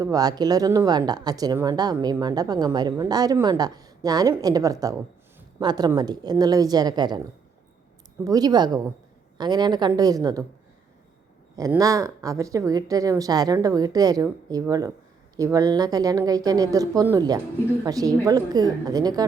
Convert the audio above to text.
ബാക്കിയുള്ളവരൊന്നും വേണ്ട, അച്ഛനും വേണ്ട, അമ്മയും വേണ്ട, പെങ്ങന്മാരും വേണ്ട, ആരും വേണ്ട, ഞാനും എന്റെ ഭർത്താവും മാത്രം മതി എന്നുള്ള വിചാരക്കാരാണ് ഭൂരിഭാഗവും. അങ്ങനെയാണ് കണ്ടുവരുന്നതും. എന്നാൽ അവരുടെ വീട്ടുകാരും ഷാരോണിന്റെ വീട്ടുകാരും ഇവളിനെ കല്യാണം കഴിക്കാൻ എതിർപ്പൊന്നുമില്ല. പക്ഷേ ഇവൾക്ക് അതിനേക്കാൾ.